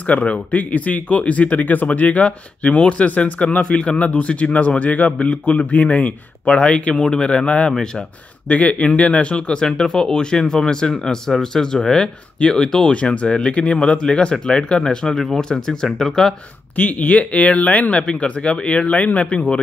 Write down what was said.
कर रहे हो, ठीक। इसी को इसी तरीके समझिएगा, रिमोट से सेंस करना, फील करना दूसरी चीज ना समझिएगा, बिल्कुल भी नहीं। पढ़ाई के मूड में रहना है हमेशा। देखिए Indian National Centre for Ocean Information Services जो है ये तो ओशियन से है, लेकिन ये मदद लेगा सैटेलाइट का, national remote sensing centre का, कि ये एयरलाइन मैपिंग कर सके। अब एयरलाइन मैपिंग हो रही।